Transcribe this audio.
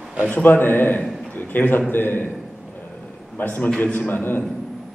초반에 개회사 때 말씀을 드렸지만은.